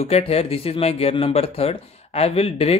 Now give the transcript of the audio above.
Look at here, this is my gear number third. I will directly